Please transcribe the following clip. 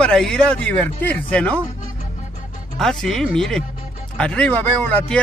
Para ir a divertirse, ¿no? Ah, sí, mire. Arriba veo la tierra.